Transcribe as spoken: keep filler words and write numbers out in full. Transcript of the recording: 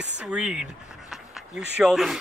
Swede. You show them.